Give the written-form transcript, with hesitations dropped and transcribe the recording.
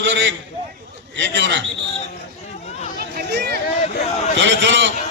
उधर एक एक होना. चलो चलो.